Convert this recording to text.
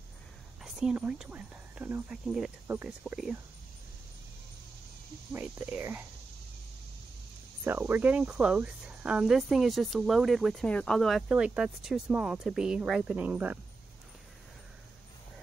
I see an orange one. I don't know if I can get it to focus for you. Right there. So we're getting close. This thing is just loaded with tomatoes, although I feel like that's too small to be ripening, but.